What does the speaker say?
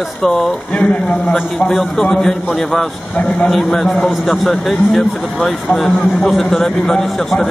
Jest to taki wyjątkowy dzień, ponieważ i mecz Polska-Czechy, gdzie przygotowaliśmy duży telebim 24